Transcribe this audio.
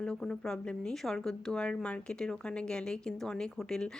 কোনো প্রবলেম নেই। স্বর্গদ্বার মার্কেটের ওখানে গেলেই কিন্তু অনেক হোটেল।